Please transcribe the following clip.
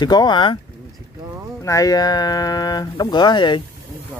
Sự cố hả? Cái này đóng cửa hay gì?